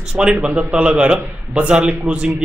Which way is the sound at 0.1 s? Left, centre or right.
Centre.